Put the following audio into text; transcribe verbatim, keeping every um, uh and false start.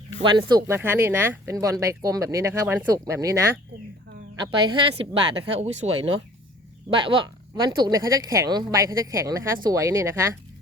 วันศุกร์นะคะนี่นะ เป็นบอลใบกลมแบบนี้นะคะ วันศุกร์แบบนี้นะ กุมภา เอาไปห้าสิบบาทนะคะอุ้ยสวยเนาะ ใบว่าวันศุกร์เนี่ยเขาจะแข็งใบเขาจะแข็งนะคะ สวยนี่นะคะ